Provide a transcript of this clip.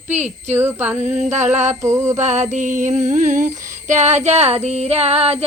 പിച്ചു പന്തള ഭൂപതിയും രാജാതിരാജ.